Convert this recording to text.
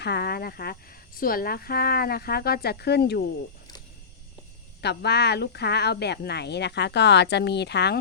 ค้านะคะ ส่วนราคานะคะก็จะขึ้นอยู่ กับว่าลูกค้าเอาแบบไหนนะคะ ก็จะมีทั้ง